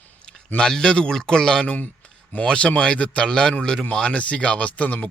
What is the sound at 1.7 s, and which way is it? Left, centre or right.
A man's voice, left.